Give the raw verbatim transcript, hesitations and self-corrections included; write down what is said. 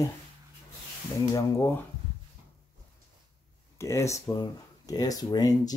냉장고, 가스 버, 가스 레인지.